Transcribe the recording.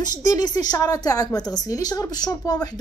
مش délisser الشعرة تاعك، ما تغسليليش غير بالشامبوان وحده.